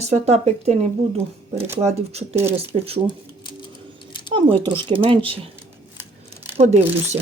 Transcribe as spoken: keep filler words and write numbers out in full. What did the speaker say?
Свята пекти не буду, перекладів чотири спечу. А може, трошки менше. Подивлюся.